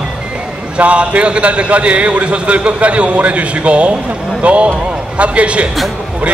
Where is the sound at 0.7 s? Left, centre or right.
Right.